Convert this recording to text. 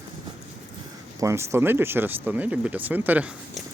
По Станилю, через Станилю, біля цвинтаря.